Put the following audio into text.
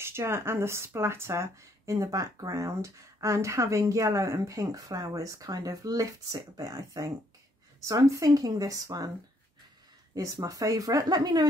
And the splatter in the background, and having yellow and pink flowers kind of lifts it a bit, I think. So I'm thinking this one is my favourite. Let me know.